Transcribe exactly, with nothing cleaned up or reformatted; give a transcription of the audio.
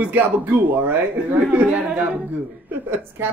Was gabagoo, all right? We had a gabagoo.